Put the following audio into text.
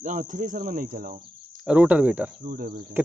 Thresher में नहीं चलाओ। Rotor waiter. Rotor.